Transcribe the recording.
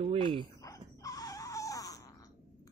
Way.